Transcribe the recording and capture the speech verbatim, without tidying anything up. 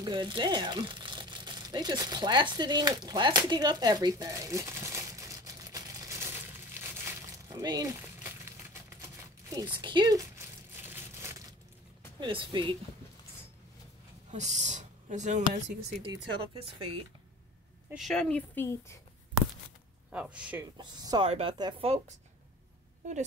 Good damn. They just plasticing, plasticking up everything. I mean, he's cute. Look at his feet. Let's zoom in so you can see detail of his feet. Let's show him your feet. Oh, shoot. Sorry about that, folks. Look at his